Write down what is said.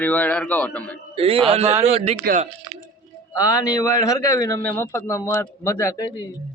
વાળ હરગાવો તમે. એ દીકા. આની વાડ હરગાવીને અમે મફતમાં મજા કરી.